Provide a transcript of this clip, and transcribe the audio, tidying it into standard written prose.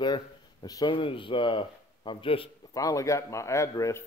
There. As soon as I've just finally got my address.